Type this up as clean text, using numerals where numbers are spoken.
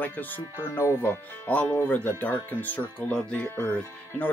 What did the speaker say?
Like a supernova all over the darkened circle of the earth.